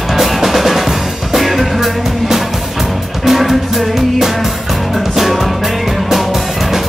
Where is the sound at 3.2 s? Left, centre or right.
Centre.